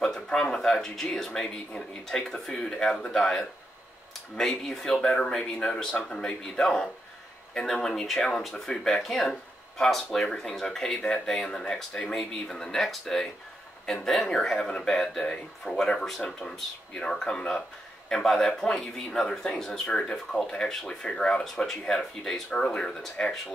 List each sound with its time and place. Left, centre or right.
0.0 s speech: centre
5.0 s speech: centre